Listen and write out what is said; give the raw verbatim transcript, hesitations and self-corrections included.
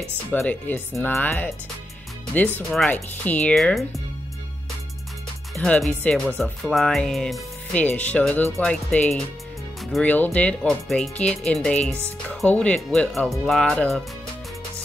But it is not. This right here, hubby said was a flying fish. So it looked like they grilled it or baked it, and they coated with a lot of